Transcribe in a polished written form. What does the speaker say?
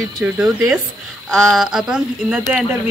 To do this. അപ്പം ഇന്നത്തെ എന്റെ